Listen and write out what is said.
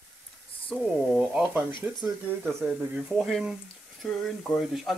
So, auch beim Schnitzel gilt dasselbe wie vorhin. Schön goldig.